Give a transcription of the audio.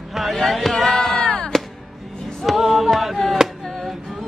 Ha ya'ia zi so ba dödögu.